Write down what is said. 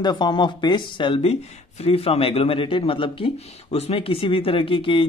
The form of paste shall be free from agglomerated, मतलब कि उसमें किसी भी तरह की